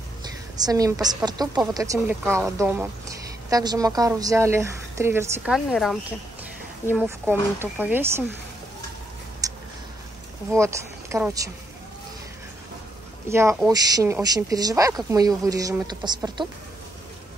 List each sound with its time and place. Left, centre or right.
0.6 s a woman's voice: centre
10.6 s speech: centre
13.3 s a woman's voice: centre